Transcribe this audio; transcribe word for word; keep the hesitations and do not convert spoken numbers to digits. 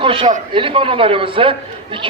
Koşan Elif analarımızı.